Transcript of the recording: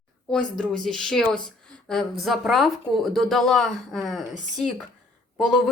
Ось, друзі, ще ось в заправку додала сік половини.